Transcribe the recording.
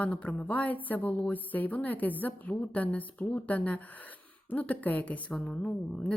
Промивається волосся, і воно якесь заплутане, сплутане, ну таке якесь воно, ну, не.